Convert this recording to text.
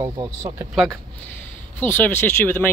12 volt socket plug. Full service history with the main.